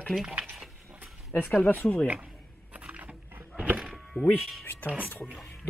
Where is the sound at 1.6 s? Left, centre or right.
Left.